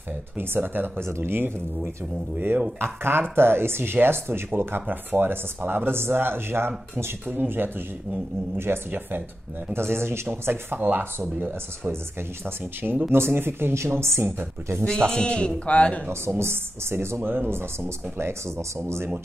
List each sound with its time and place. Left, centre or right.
0.4 s speech: right
2.3 s speech: right
2.8 s speech: right
11.9 s speech: right
13.8 s speech: right
14.8 s a man's voice: centre
16.1 s speech: right